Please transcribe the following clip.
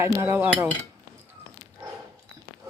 Kain araw-araw.